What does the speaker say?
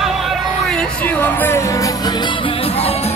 I wanna wish you a Merry Christmas.